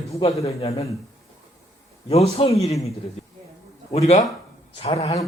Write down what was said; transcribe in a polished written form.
누가 들어있냐면 여성 이름이 들어있어요. 우리가 잘 알고.